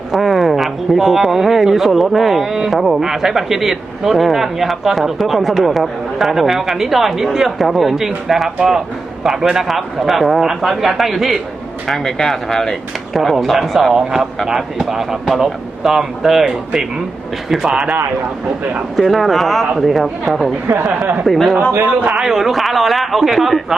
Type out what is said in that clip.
มีคูปองให้มีส่วนลดให้ครับผม ใช้บัตรเครดิตโน่นนี่นั่นเงี้ยครับก็สะดวก ครับเพื่อความสะดวกครับ ครับผม ใช่จะแพงกว่ากันนิดหน่อยนิดเดียว ครับผม จริงๆนะครับ ก็ฝากด้วยนะครับสำหรับ ครับ ร้านฟ้าพิการตั้งอยู่ที่ ข้างเมกาสะพานเหล็ก ครับผม ชั้น2ครับ ครับ ร้านสีฟ้าครับก็ลบต้อมเต้ยติ๋มพี่ฟ้าได้ครับครบเลยครับ เจอหน้าหน่อยครับสวัสดีครับครับผมติ๋มเลย เลยลูกค้าอยู่ลูกค้ารอแล้วโอเคครับ.